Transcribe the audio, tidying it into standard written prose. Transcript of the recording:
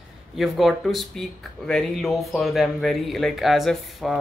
You've got to speak very low for them, very like as if